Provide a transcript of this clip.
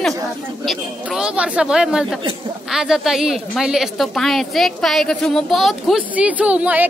यत्रो वर्ष भयो मैले त आज त यी मैले यस्तो पाएँ, चेक पाएको छु। म बहुत खुसी छु। म।